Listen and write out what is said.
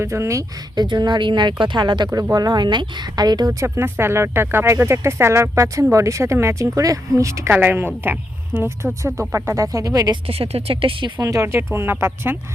প্রয়োজন নেই, এর জন্য আর ইনার কথা আলাদা করে বলা হয় নাই। আর এটা হচ্ছে আপনার স্যালোয়ারটা, কাপড় একটা স্যালোয়ার পাচ্ছেন বডির সাথে ম্যাচিং করে মিষ্টি কালারের মধ্যে। নেক্সট হচ্ছে দোপাট্টা দেখাই দিব। এই ড্রেসটার সাথে হচ্ছে একটা শিফন জর্জেট ওড়না পাচ্ছেন।